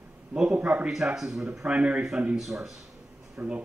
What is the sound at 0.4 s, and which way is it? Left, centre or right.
Speech, centre.